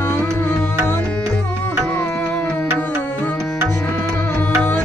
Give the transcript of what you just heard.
শান্ত হও।